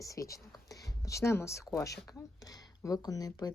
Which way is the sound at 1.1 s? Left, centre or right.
Left.